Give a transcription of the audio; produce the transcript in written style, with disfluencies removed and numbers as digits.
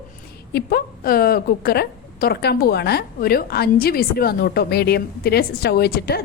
ഇപ്പോൾ കുക്കർ തുറക്കാൻ പോവാണ്. ഒരു 5 വിസിൽ വന്നു കേട്ടോ, മീഡിയത്തിൽ സ്റ്റൗ വെച്ചിട്ട്.